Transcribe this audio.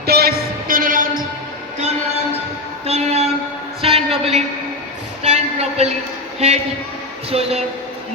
Toes, turn around, turn around, turn around, stand properly, stand properly, head, shoulder.